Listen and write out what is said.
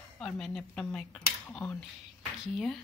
और मैंने अपना माइक्रो ऑन किया।